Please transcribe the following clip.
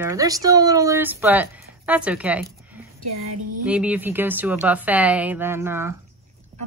They're still a little loose, but that's okay. Daddy. Maybe if he goes to a buffet, then.